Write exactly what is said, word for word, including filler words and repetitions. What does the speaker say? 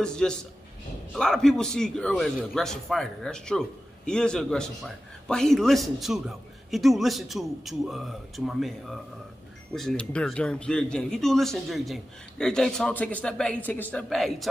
It's just a lot of people see Errol as an aggressive fighter. That's true. He is an aggressive fighter, but he listened too, though. He do listen to to uh to my man. Uh, uh what's his name? Derrick James. Derrick James. He do listen to Derrick James. Derrick James tell him take a step back. He take a step back. He tell